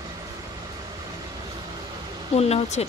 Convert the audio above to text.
ওড়না হচ্ছে।